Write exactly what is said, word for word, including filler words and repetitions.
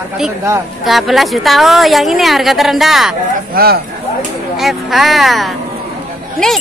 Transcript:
tiga belas juta. Oh, yang ini harga terendah. F H. F H. Ini.